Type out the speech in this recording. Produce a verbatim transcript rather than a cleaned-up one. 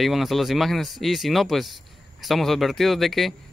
Ahí van a estar las imágenes y si no, pues estamos advertidos de que.